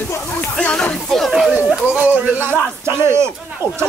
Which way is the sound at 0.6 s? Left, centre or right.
Centre.